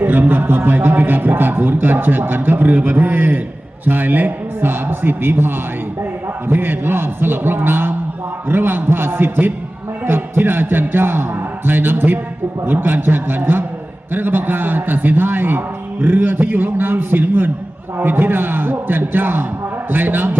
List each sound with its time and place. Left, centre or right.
0.0 s a man's voice: right